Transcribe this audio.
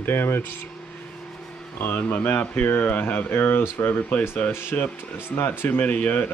Damaged. On my map here, I have arrows for every place that I shipped. It's not too many yet.